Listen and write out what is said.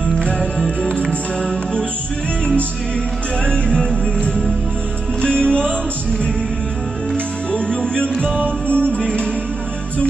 来的都曾散布讯息，但愿你没忘记，我永远保护你。从。